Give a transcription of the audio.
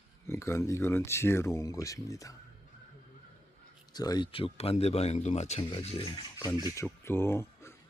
그러니까 이거는 지혜로운 것입니다. 자, 이쪽 반대 방향도 마찬가지예요. 반대쪽도.